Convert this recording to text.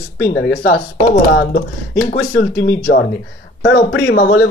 Spinner che sta spopolando in questi ultimi giorni. Però prima volevo